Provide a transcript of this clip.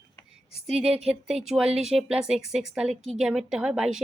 স্ত্রীদের ক্ষেত্রে 44 plus XX, তাহলে কী গ্যামেটটা হয়? 22।